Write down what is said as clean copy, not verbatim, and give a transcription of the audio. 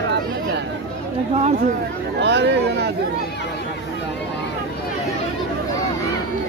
अरे।